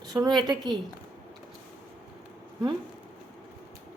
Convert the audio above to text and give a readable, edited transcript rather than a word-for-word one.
শোনো, এটা কি? হুম?